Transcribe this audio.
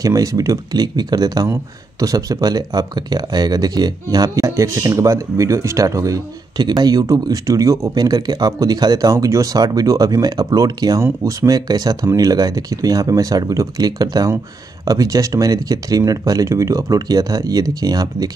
मैं इस वीडियो पर क्लिक भी कर देता हूँ तो सबसे पहले आपका क्या आएगा, देखिए यहाँ पे 1 सेकंड के बाद वीडियो स्टार्ट हो गई। ठीक है, मैं YouTube studio open करके आपको दिखा देता हूँ कि जो शॉर्ट वीडियो अभी मैं अपलोड किया हूँ उसमें कैसा थंबनेल लगा है। देखिए तो यहाँ पे मैं शॉर्ट वीडियो पर क्लिक करता हूँ। अभी जस्ट मैंने देखिए 3 मिनट पहले जो वीडियो अपलोड किया था, ये देखिए यहाँ पे देखिए।